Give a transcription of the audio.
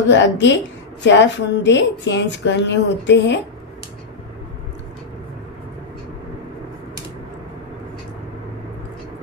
अब आगे 4 फंदे चेंज करने होते हैं।